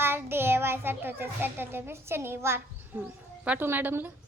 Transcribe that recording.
DAY Saturday, Saturday means शनिवार. पाठवू मॅडमला.